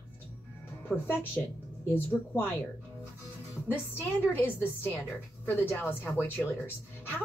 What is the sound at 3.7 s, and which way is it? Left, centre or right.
A woman's voice, left.